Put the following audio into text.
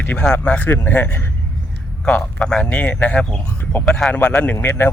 ทธิภาพมากขึ้นนะฮะ ก็ประมาณนี้นะครับผมก็ทานวันละ1เม็ดนะครับ